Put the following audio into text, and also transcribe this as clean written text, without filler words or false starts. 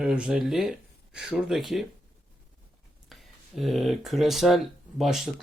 Özelliği şuradaki küresel başlıklar.